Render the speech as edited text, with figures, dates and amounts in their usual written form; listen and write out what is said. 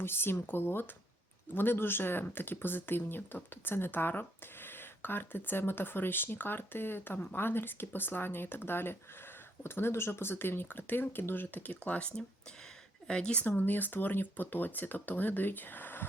Сім колод. Вони дуже такі позитивні, тобто це не таро карти, це метафоричні карти, там ангельські послання і так далі. От вони дуже позитивні картинки, дуже такі класні. Дійсно, вони створені в потоці, тобто вони дають.